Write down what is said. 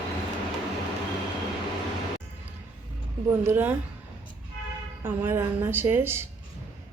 বন্ধুরা, আমার রান্না শেষ।